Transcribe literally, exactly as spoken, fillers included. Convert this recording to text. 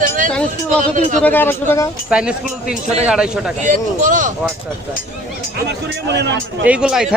Chinese কুল আছে তিনশো টাকা, আড়াইশো টাকা। চাইনিজ কুল তিনশো টাকা, আড়াইশো টাকা। ও আচ্ছা আচ্ছা, এইগুলাই।